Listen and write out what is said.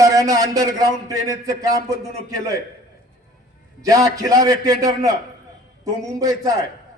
खिलाऱ्यानं underground ड्रेनेजचं काम बंधून केलंय. ज्या खिलारे टेंडरनं, तो मुंबईचा आहे.